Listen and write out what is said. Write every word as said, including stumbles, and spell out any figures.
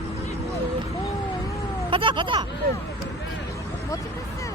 가자, 가자.